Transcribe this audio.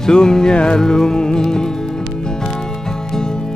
Στου μυαλού μου.